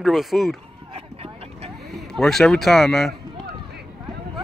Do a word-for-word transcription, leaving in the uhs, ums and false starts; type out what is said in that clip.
With food. Works every time, man.